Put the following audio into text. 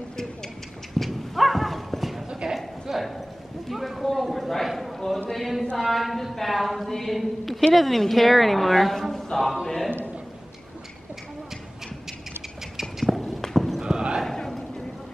That's okay. Good. Keep it forward, right? Close the inside and just balancing. He doesn't even care anymore. Stop it. Good.